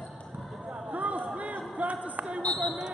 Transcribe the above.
Girls, we have got to stay with our man.